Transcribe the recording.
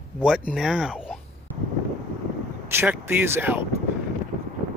What now? Check these out.